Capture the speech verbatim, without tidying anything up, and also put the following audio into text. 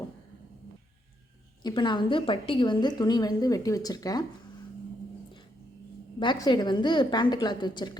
இப்போ நான் வந்து பட்டிக்கு வந்து துணி வந்து வெட்டி வச்சுருக்கேன். பேக் சைடு வந்து பேண்ட்டு கிளாத் வச்சுருக்கேன்.